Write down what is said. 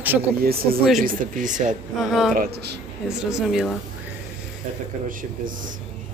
Якщо Если за купуєш. 350 тратишь. Я зрозуміла. Это, короче, без.